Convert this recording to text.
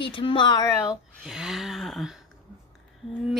Tomorrow. Yeah.